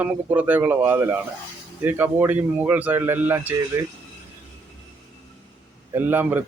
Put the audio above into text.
നമുക്ക് പുറത്തേക്കുള്ള വാതിലാണ്. ഈ കബോർഡിങ് മുകൾ സൈഡിലെല്ലാം ചെയ്ത് എല്ലാം.